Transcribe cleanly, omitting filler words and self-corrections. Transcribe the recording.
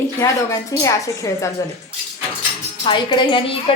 ह्या दोघांचे हे असे खेळ चालू झाले. हा इकडे, ह्यानी इकडे.